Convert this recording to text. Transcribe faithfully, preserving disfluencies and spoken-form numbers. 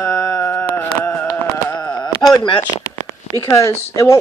Uh, public match, because it won't.